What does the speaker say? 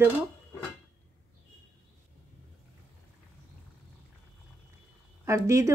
দেবো। আর দিয়ে দেবো।